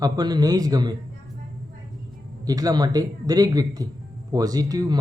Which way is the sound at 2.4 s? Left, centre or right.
Centre.